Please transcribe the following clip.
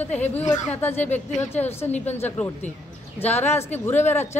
Heavyweight নেতা যে ব্যক্তি হচ্ছে নৃপেন চক্রবর্তী, যারা আজকে ঘুরে বেড়াচ্ছে।